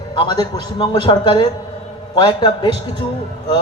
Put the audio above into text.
আমাদের পশ্চিমবঙ্গ সরকারের কয়েকটা বেশ কিছু।